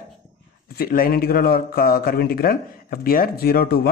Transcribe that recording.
Line integral or curve integral FDR 0 to 1.